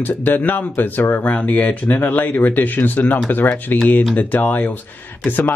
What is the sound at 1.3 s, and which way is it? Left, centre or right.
Speech, left.